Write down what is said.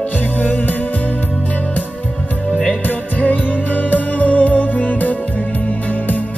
지금 내 곁에 있는 모든 것들이.